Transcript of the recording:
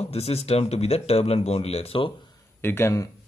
This is termed to be the turbulent boundary layer. So you can